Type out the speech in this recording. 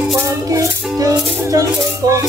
ความคิดถึงฉันเองก็